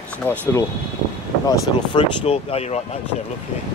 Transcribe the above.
It's a nice little fruit store. Oh, you're right, mate. Just have a look here.